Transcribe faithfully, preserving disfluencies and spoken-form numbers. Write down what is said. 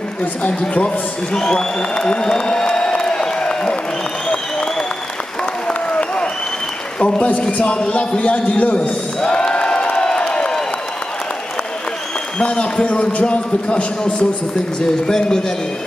Is Andy Crofts. He's not quite. On bass guitar, the lovely Andy Lewis. Man up here on drums, percussion, all sorts of things here is Ben Goodelli.